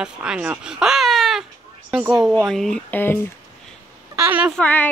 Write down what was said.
I know. Ah! I'm gonna go on and I'm afraid.